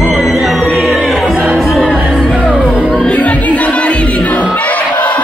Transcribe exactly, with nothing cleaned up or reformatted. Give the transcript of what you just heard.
Moja, mbili, tatu, let's go. Iwe giza baridi.